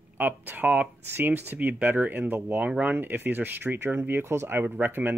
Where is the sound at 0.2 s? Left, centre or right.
Right.